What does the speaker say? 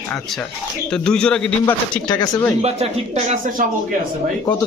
আচ্ছা, তো দুই জোড়া কি ডিম বাচ্চা ঠিকঠাক আছে ভাই? ডিম বাচ্চা ঠিকঠাক আছে, সব ওকে আছে ভাই। কত?